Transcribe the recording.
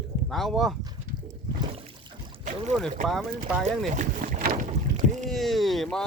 หนาวบ่ เบิ่งดูนี่ ปลามันปลาหยังนี่ นี่มา